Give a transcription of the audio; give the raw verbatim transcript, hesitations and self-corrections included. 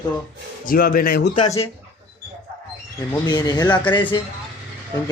તો જીવાબેન અહીં હુતા છે ને મમ્મી એને હેલા કરે છે, કેમ કે.